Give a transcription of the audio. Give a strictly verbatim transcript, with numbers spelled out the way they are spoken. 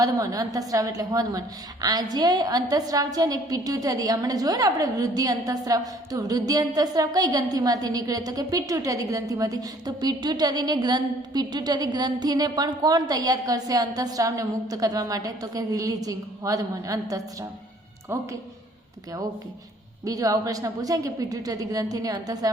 Hormone, અંતસ્રાવ એટલે hormone. આ જે અંતસ્રાવ છે ને પિટ્યુટરી, હમણાં જોયું ને આપણે વૃદ્ધિ અંતસ્રાવ, તો વૃદ્ધિ અંતસ્રાવ કઈ ગ્રંથિમાંથી નીકળે? તો કે પિટ્યુટરી ગ્રંથિમાંથી. તો પિટ્યુટરીને ગ્રંથ પિટ્યુટરી ગ્રંથિને પણ કોણ તૈયાર કરશે અંતસ્રાવને મુક્ત કરવા માટે? તો કે રિલીઝિંગ હોર્મોન, અંતસ્રાવ. ઓકે, તો કે ઓકે. બીજો આવો પ્રશ્ન પૂછે કે પિટ્યુટરી ગ્રંથિને અંતસ્રાવ.